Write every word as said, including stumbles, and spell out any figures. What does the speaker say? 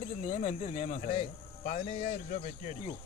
ഇത് നിയമം എന്തൊരു നിയമം സാറേ? പതിനയ്യായിരം രൂപ പെറ്റിയടി. അയ്യോ.